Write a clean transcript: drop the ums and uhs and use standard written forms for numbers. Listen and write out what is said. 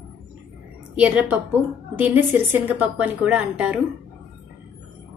ఎర్రపప్పు, దీన్ని సిరిశనగపప్పు అని కూడా అంటారు.